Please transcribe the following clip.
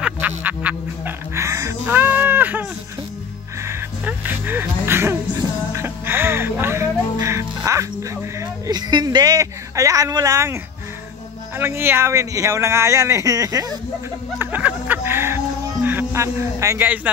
Ah? Hindi, hayaan mo lang. Anong ihawin? Ihaw na nga yan eh. Ayun guys.